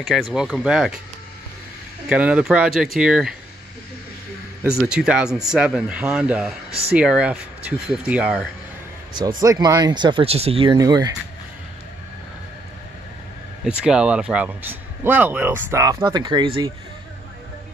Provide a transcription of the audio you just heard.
Guys, welcome back. Got another project here. This is the 2007 Honda CRF250R. So it's like mine, except for it's just a year newer. It's got a lot of problems. A lot of little stuff, nothing crazy.